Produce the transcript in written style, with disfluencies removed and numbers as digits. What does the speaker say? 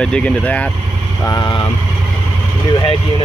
Dig into that. New head unit.